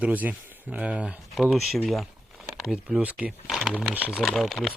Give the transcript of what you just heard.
Друзі, полущив я від плюски, вірніше забрав плюску.